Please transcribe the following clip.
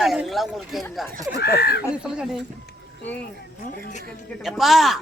எல்லாம் உங்களுக்கு தெரியும்டா. அண்ணி, சொல்லுங்க அண்ணி. ஏய், ரெண்டு கேள்வி கேட்ட. எப்பா.